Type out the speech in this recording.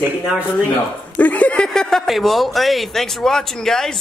Take it now or something? No. Hey, well, hey, thanks for watching, guys.